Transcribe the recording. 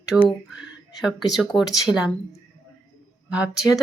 একটু সব কিছু করছিলাম। ভাবছি হয়তো।